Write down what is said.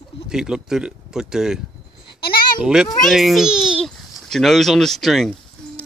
Pete, look through put the And I'm lip thing. Put your nose on the string.